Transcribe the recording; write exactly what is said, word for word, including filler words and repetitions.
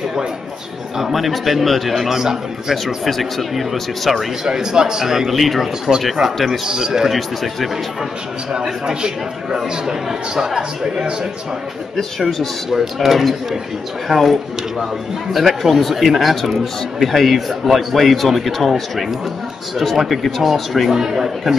Uh, my name's Ben Murdin and I'm a professor of physics at the University of Surrey, and I'm the leader of the project that, that produced this exhibit. This shows us um, how electrons in atoms behave like waves on a guitar string, just like a guitar string can